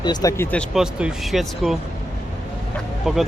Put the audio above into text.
Jest taki też postój w Świecku. Pogoda.